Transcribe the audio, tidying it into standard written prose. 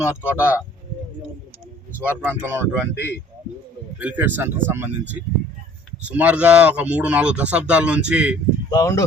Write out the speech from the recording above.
తోట శివారు ప్రాంతంలో ఉన్నటువంటి వెల్ఫేర్ సెంటర్ సంబంధించి సుమారుగా ఒక 3-4 దశాబ్దాల నుంచి.